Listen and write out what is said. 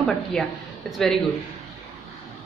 But yeah, it's very good.